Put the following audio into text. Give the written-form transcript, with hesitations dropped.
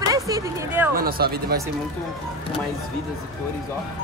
Precisa, entendeu? Mano, a sua vida vai ser muito com mais vidas e cores, ó.